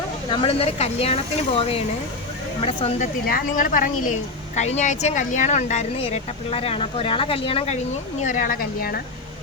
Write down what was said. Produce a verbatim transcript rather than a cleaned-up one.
നമ്മളിന്നൊരു കല്യാണത്തിന് പോവേണ്, നമ്മുടെ സ്വന്തത്തില. നിങ്ങൾ പറഞ്ഞില്ലേ, കഴിഞ്ഞ ആഴ്ചയും കല്യാണം ഉണ്ടായിരുന്നു, ഇരട്ട പിള്ളേരാണ്. അപ്പോൾ ഒരാളെ കല്യാണം കഴിഞ്ഞ് ഇനി ഒരാളെ കല്യാണം.